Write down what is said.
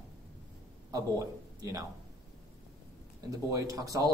A boy, you know. And the boy talks all